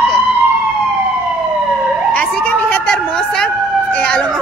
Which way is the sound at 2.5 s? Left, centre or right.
Centre.